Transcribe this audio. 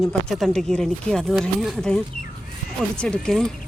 பச்சை தண்டு கீரை நிற்கி, அது வரையும் அதை ஒடிச்செடுக்கேன்.